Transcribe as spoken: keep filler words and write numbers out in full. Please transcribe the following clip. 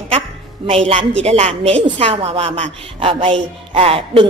Cắp, mày làm gì đã làm, miễn sao mà mà mà à, mày à, đừng.